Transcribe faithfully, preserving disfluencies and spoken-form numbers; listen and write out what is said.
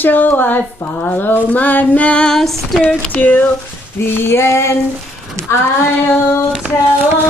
Show I follow my master till the end. I'll tell.